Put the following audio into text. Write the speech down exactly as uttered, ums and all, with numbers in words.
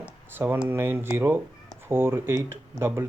Seven nine zero four eight double.